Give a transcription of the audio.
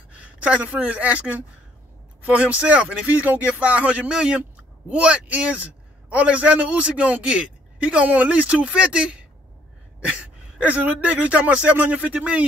Tyson Fury is asking for himself. And if he's going to get 500 million, what is Oleksandr Usyk going to get? He going to want at least 250. This is ridiculous. He's talking about 750 million.